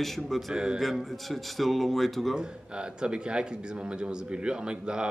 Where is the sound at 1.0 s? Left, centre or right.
Centre.